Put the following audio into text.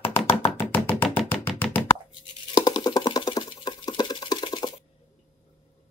(no speech)